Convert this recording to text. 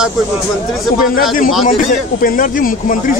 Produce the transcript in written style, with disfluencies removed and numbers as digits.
है, कोई मुख्यमंत्री से। उपेंद्र जी मुख्यमंत्री।